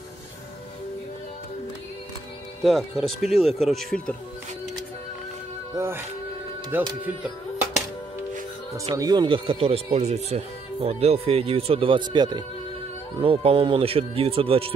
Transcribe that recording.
Так, распилил я, короче, фильтр. Delphi фильтр. На Саньонгах, который используется. Вот, Delphi 925. Ну, по-моему, он еще 924.